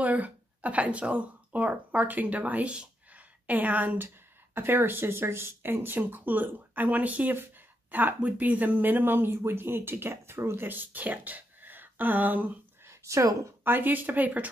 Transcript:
A pencil or marking device, and a pair of scissors and some glue. I want to see if that would be the minimum you would need to get through this kit. So I've used a paper